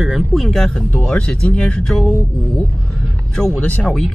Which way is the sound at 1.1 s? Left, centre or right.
Centre.